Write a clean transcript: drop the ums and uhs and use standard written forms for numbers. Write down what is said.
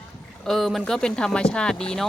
เออ มันก็เป็นธรรมชาติดีเนาะ